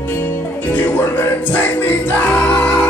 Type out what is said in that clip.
He wouldn't let it take me down.